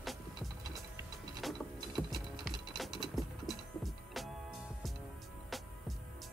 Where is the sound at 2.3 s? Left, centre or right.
Centre.